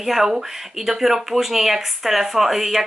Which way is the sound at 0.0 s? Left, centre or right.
Centre.